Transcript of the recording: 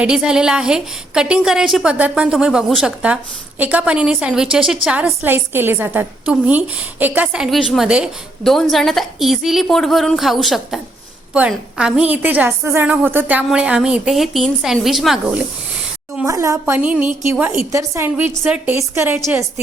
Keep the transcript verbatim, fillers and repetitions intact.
Ready झालेला आहे. Cutting करायची पद्धत पण तुम्ही बघू शकता. एका पनिनी सँडविचचे असे चार स्लाईस केले जातात. तुम्ही एका सँडविचमध्ये दोन जण तर इझिली पोट भरून खाऊ शकतात, पण आम्ही इथे जास्त जण होतो, त्यामुळे आम्ही इथे हे तीन सँडविच मागवले. तुम्हाला पनिनी किंवा इतर सँडविच जर टेस्ट करायचे असतील.